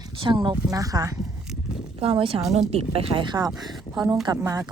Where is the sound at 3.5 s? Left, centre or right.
Centre.